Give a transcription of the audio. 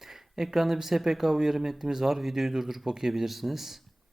Ekranda bir SPK uyarı metnimiz var. Videoyu durdurup okuyabilirsiniz.